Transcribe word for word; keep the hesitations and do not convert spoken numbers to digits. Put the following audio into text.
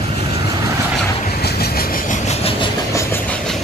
(no speech)